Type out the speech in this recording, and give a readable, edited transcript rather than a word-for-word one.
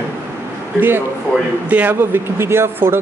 They have a Wikipedia photo.